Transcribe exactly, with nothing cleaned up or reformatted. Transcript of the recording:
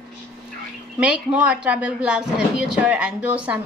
Make more travel vlogs in the future and do some.